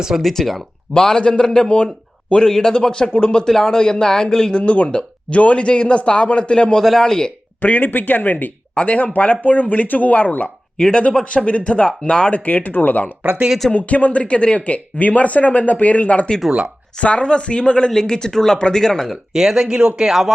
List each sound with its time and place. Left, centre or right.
0.2 s speech: centre
0.9 s a man's voice: centre
2.5 s a man's voice: centre
4.6 s a man's voice: left
6.7 s speech: centre
7.0 s speech: centre
7.6 s speech: left
8.7 s speech: left
9.1 s speech: left
10.8 s speech: left
12.3 s speech: left
13.2 s speech: right
13.7 s a man's voice: left; by 19.0 s centre
19.1 s speech: centre